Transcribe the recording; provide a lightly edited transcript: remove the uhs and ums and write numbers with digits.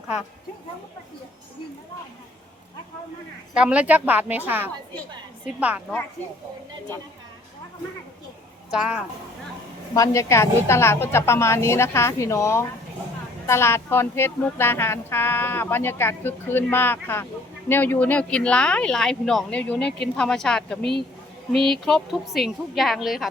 ค่ะ กำละจักบาทไหมค่ะ10 บาทเนาะ จ้า บรรยากาศอยู่ตลาดก็จะประมาณนี้นะคะ พี่น้อง ตลาดพรเพชรมุกดาหารค่ะ บรรยากาศคึกคืนมากค่ะ แนวอยู่แนวกินหลายหลายพี่น้องแนวอยู่แนวกินธรรมชาติก็มีครบทุกสิ่งทุกอย่างเลยค่ะ